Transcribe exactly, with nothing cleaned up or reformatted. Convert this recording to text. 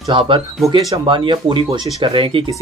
जहां पर मुकेश अंबानी पूरी कोशिश कर रहे हैं कि किसी।